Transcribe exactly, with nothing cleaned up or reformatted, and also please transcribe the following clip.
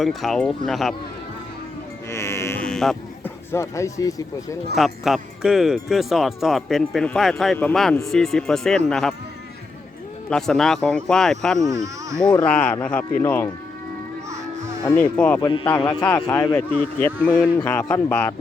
งเขานะครับ ครับ สอดให้สี่สิบเปอร์เซ็นต์ ครับครับคือคือสอดสอดเป็นเป็นควายไทยประมาณ สี่สิบเปอร์เซ็นต์นะครับ ลักษณะของควายพันธุ์มูรานะครับ พี่น้อง อันนี้พ่อเพิ่นตั้งราคาขายไว้ที่เจ็ดหมื่นห้าพันบาท